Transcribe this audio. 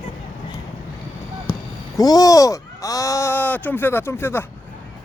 Good! 아, 좀 세다, 좀 세다.